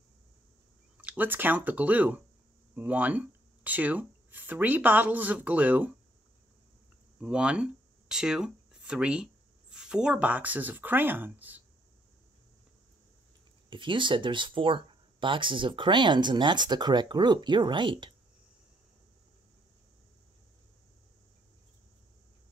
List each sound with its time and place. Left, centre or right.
0.9 s speech: centre
7.2 s speech: centre
13.7 s speech: right